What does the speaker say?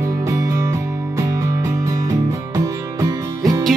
It